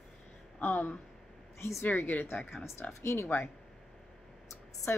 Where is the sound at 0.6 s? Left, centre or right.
Left.